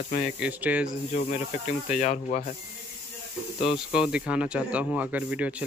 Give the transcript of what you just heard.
मैं एक स्टेज जो मेरे फैक्ट्री में तैयार हुआ है तो उसको दिखाना चाहता हूँ। अगर वीडियो अच्छी।